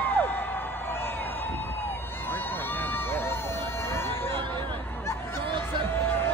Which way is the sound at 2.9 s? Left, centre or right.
Left.